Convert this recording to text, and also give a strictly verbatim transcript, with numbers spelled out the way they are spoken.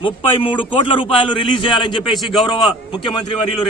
ముప్పై మూడు కోట్ల రూపాయలు రిలీజ్ చేయాలని చెప్పేసి గౌరవ ముఖ్యమంత్రి వర్యులు.